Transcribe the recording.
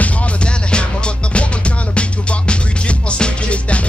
Harder than a hammer, but the point I'm trying to reach without preaching or switching is that.